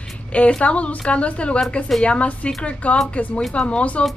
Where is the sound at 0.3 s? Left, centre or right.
Left.